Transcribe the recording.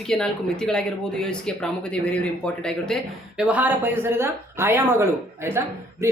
ನಾಲ್ಕು ಮಿತಿಗಳಾಗಿರ್ಬೋದು, ಯೋಜಿಸಿಕೆ ಪ್ರಾಮುಖ್ಯತೆ very very important ಆಗಿರುತ್ತೆ. ವ್ಯವಹಾರ ಪರಿಸರದ ಆಯಾಮಗಳು, ಆಯಿತಾ?